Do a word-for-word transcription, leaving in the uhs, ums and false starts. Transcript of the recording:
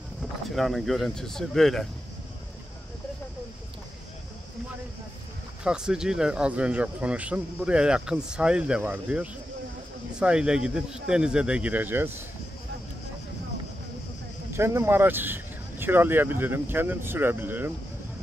Atina'nın görüntüsü böyle. Taksiciyle az önce konuştum. Buraya yakın sahil de var diyor. Sahile gidip denize de gireceğiz. Kendim araç kiralayabilirim, kendim sürebilirim.